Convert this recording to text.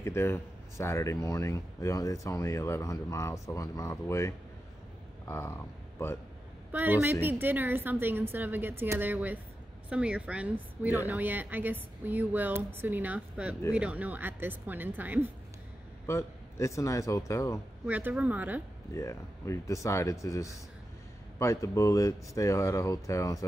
Get there Saturday morning. It's only 1,100 miles, 1,200 miles away. But it might be dinner or something instead of a get together with some of your friends. We don't know yet. I guess you will soon enough, but we don't know at this point in time. But it's a nice hotel. We're at the Ramada. Yeah, we decided to just bite the bullet, stay at a hotel instead.